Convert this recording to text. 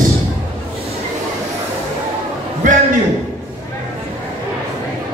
Venue.